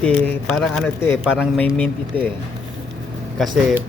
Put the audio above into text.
Parang ano ito eh, parang may mint ito eh. Kasi